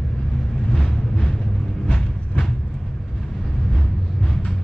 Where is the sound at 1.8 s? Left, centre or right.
Centre.